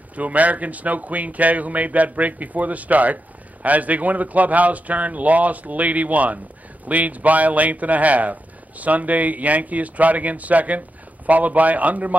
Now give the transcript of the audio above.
To American Snow Queen K, who made that break before the start. As they go into the clubhouse turn, Lost Lady 1 leads by a length and a half. Sunday Yankee is trotting in second, followed by Under My